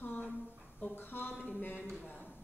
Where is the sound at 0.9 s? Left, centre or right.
Left.